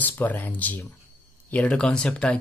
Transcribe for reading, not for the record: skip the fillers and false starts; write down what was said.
Sporangium. ಎರಡು concept ಆಯ್ತು.